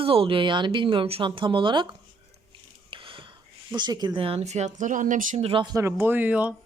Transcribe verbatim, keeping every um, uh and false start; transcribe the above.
De oluyor yani, bilmiyorum şu an tam olarak. Bu şekilde yani fiyatları. Annem şimdi rafları boyuyor.